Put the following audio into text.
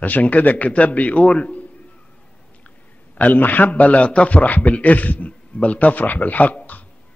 عشان كده الكتاب بيقول المحبة لا تفرح بالإثم بل تفرح بالحق.